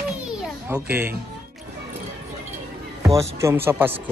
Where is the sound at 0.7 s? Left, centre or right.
Centre.